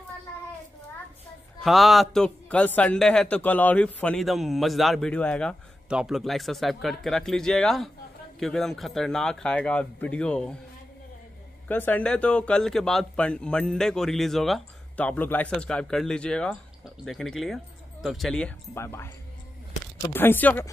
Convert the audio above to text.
हाँ तो कल संडे है, तो कल और भी फनी एकदम मज़ेदार वीडियो आएगा, तो आप लोग लाइक सब्सक्राइब करके रख लीजिएगा, क्योंकि एकदम खतरनाक आएगा वीडियो। कल संडे तो कल के बाद मंडे को रिलीज होगा, तो आप लोग लाइक सब्सक्राइब कर लीजिएगा देखने के लिए। तो अब चलिए बाय बाय। तो भैंसिया।